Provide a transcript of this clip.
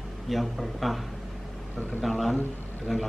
Yang pernah berkenalan dengan.